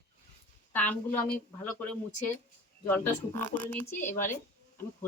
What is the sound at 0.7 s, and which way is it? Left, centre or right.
Speech, centre.